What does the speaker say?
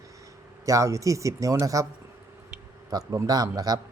ยาวอยู่ที่ 10 นิ้วนะครับ ฝักรวมด้ามนะครับ